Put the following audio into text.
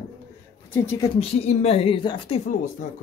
حتى انت كتمشي اما هي عرفتي في الوسط هكا.